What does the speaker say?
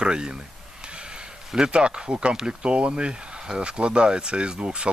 України. Літак укомплектований, складається із двох